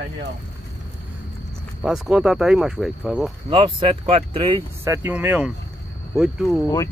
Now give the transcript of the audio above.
Região. Faça contato aí, macho velho, por favor. 9743-7161. 8.